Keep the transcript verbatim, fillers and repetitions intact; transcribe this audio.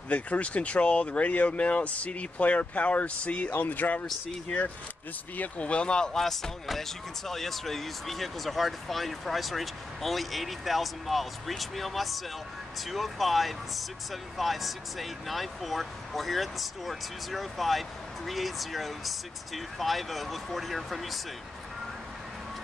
The cruise control, the radio mount, C D player, power seat on the driver's seat here. This vehicle will not last long, and as you can tell yesterday, these vehicles are hard to find in your price range, only eighty thousand miles. Reach me on my cell, two oh five, six seven five, six eight nine four, or here at the store, two zero five, three eight zero, six two five zero. Look forward to hearing from you soon.